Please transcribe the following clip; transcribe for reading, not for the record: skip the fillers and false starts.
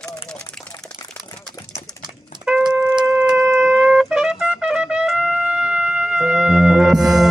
(no speech)